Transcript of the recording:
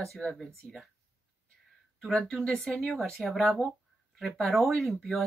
La ciudad vencida. Durante un decenio, García Bravo reparó y limpió a